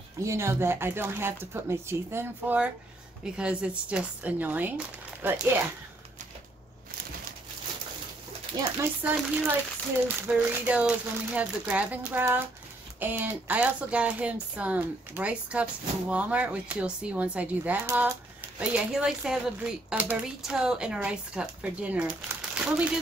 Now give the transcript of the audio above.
You know, that I don't have to put my teeth in for, because it's just annoying. But yeah. Yeah, my son, he likes his burritos when we have the grab and growl. And I also got him some rice cups from Walmart, which you'll see once I do that haul. But yeah, he likes to have a burrito and a rice cup for dinner when we do